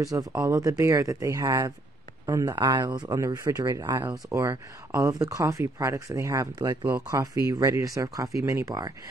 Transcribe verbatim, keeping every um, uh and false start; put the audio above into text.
Of all of the beer that they have on the aisles, on the refrigerated aisles, or all of the coffee products that they have, like little coffee, ready to serve coffee mini bar.